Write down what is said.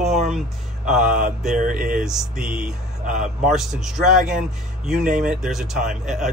There is the Marston's Dragon. You name it, there's a time.